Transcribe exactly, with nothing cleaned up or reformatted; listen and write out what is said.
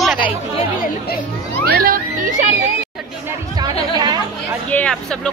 लगाई थी। ये लो ईशा ले। डिनर स्टार्ट हो गया है और ये आप सब लोग।